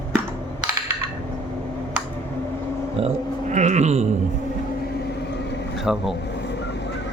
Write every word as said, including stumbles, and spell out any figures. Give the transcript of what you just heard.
Well, come on.